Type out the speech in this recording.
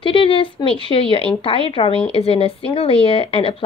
To do this, make sure your entire drawing is in a single layer and apply